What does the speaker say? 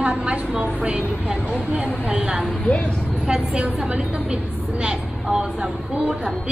Have much more friend, you can open, you can run. Yes. You can sell some a little bit snack or some food, some.